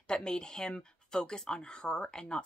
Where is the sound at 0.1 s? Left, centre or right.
Centre.